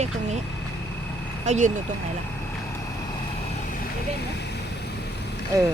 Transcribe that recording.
ตรงนี้ เรายืนอยู่ตรงไหนล่ะ เซเว่นนะ เออ